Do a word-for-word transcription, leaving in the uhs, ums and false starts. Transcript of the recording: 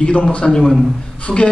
이기동 박사님은 후계.